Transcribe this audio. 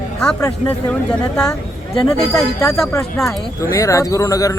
हा प्रश्न ठेवून जनतेचा हिताचा प्रश्न आहे. तुम्ही राजगुरुनगर.